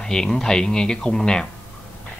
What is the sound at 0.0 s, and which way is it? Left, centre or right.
Speech, centre.